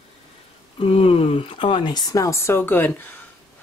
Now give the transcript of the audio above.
Oh, and they smell so good.